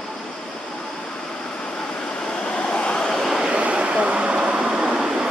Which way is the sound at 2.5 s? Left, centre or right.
Left.